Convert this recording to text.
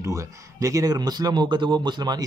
है। लेकिन अगर मुस्लिम होगा तो वो मुसलमान।